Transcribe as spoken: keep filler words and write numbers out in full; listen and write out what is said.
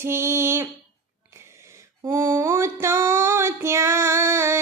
છે. હું તો ત્યાં.